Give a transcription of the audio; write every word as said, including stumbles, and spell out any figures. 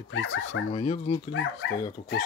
Теплицы самой нет внутри, стоят укосы.